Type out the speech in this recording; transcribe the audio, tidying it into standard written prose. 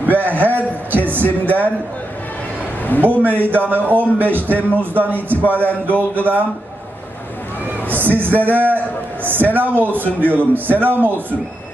Ve her kesimden bu meydanı 15 Temmuz'dan itibaren dolduran sizlere selam olsun diyorum. Selam olsun.